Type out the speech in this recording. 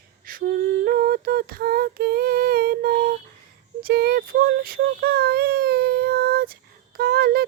শূন্য তো থাকে না। যে ফুল শুকায়ে আজ কাল।